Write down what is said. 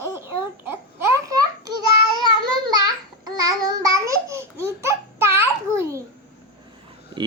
নানুন বাড়ি দিতে তাই ঘুরি।